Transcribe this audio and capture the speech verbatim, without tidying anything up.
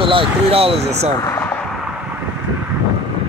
Was like three dollars or something.